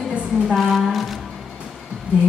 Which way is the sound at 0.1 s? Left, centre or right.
Right.